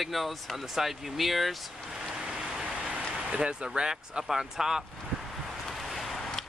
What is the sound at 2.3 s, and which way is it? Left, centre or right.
Vehicle, centre.